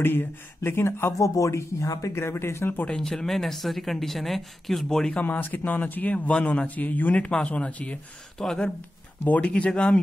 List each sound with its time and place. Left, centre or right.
0.0 s a man's voice: left
2.9 s speech: centre
5.2 s a man's voice: left